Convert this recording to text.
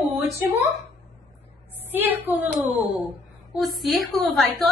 Último, círculo. O círculo vai